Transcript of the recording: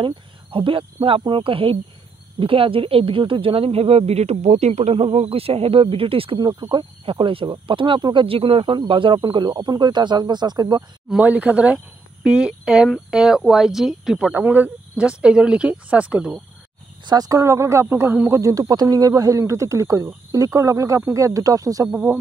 পাৰিম, সবিশেষ মই আপোনালোকে সেই বিষয়ে আজিৰ এই ভিডিঅ'টোত জনাই দিম। সেইবাবে ভিডিঅ'টো বহুত ইম্পৰ্টেণ্ট হ'ব গৈছে, সেইবাবে ভিডিঅ'টো স্কিপ নকৰাকৈ শেষলৈ চাব। প্ৰথমে আপোনালোকে যিকোনো এখন ব্ৰাউজাৰ অ'পেন কৰিব। অ'পেন কৰি তাৰ চাৰ্চ বাৰ চাৰ্চ কৰিব মই লিখাৰ দৰে PMAYG report. আপোনালোকে জাষ্ট এইদৰে লিখি চাৰ্চ কৰি দিব। চাৰ্চ কৰাৰ লগে লগে আপোনালোকৰ সন্মুখত যোনটো প্ৰথম লিংক আহিব, সেই লিংকটোতে ক্লিক কৰিব। ক্লিক কৰাৰ লগে লগে আপোনালোকে ইয়াত দুটা অপশ্যন চাব পাব।